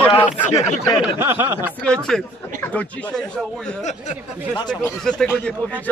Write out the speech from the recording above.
Słuchajcie, do dzisiaj żałuję, że tego nie powiedziałem.